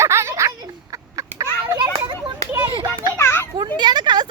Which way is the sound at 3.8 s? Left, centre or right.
Right.